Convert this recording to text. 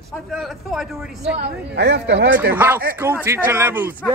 I thought I'd already sent you in. I have to heard them. Wow, school teacher levels.